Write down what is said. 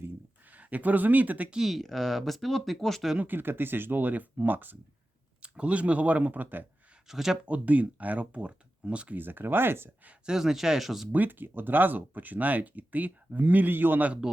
Війни. Як ви розумієте, такий безпілотник коштує, ну, кілька тисяч доларів максимум. Коли ж ми говоримо про те, що хоча б один аеропорт в Москві закривається, це означає, що збитки одразу починають іти в мільйонах доларів.